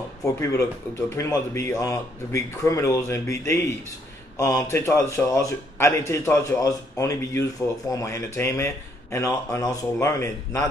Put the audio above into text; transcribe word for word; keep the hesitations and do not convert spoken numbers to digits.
For people to, to pretty much to be uh, to be criminals and be thieves. Um, TikTok should also, I think TikTok should also only be used for a form of entertainment and and also learning, not.